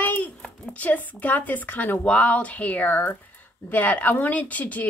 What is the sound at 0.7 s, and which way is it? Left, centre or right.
A woman's voice, left.